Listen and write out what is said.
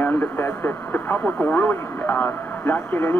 that the public will really not get any.